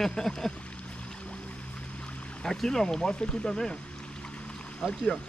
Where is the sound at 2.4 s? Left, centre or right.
Centre.